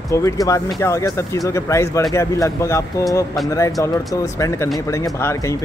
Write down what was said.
Covid के बाद में क्या हो गया, सब चीज़ों के प्राइस बढ़ गए। अभी लगभग आपको $15 तो स्पेंड करने ही पड़ेंगे बाहर कहीं पे।